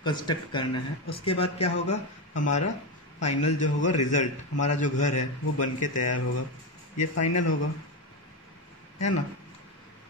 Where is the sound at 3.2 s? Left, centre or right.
Centre.